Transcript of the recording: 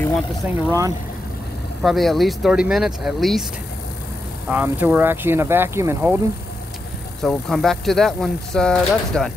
You want this thing to run probably at least 30 minutes, at least, until we're actually in a vacuum and holding. So we'll come back to that once that's done.